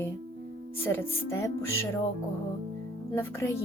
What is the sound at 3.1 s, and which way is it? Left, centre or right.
Speech, centre.